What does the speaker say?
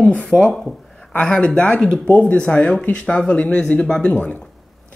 Como foco a realidade do povo de Israel que estava ali no exílio babilônico.